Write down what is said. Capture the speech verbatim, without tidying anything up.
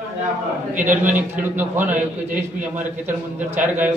એ દરમિયાન એક ખેડૂતનો ફોન આવ્યો કે જયેશભાઈ, અમારા ખેતરમાં અંદર ચાર ગાયો.